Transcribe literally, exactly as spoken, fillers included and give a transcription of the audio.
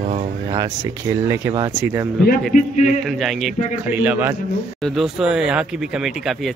यहाँ से खेलने के बाद सीधे हम लोग फिर रिटर्न जाएंगे खलीलाबाद। तो दोस्तों यहाँ की भी कमेटी काफ़ी।